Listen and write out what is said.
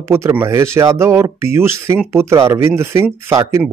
पुत्र महेश यादव और पीयूष सिंह पुत्र अरविंद सिंह साकिन।